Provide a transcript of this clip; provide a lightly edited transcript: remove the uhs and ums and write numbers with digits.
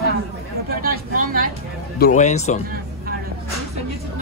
Röportaj puan ver. Dur, o en son.